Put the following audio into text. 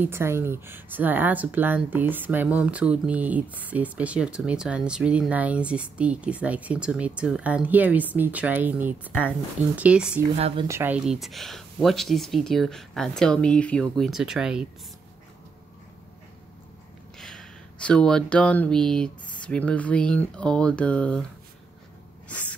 Tiny. So I had to plant this. My mom told me it's a species of tomato and it's really nice. It's thick, it's like tin tomato, and here is me trying it. And in case you haven't tried it, watch this video and tell me if you're going to try it. So we're done with removing all the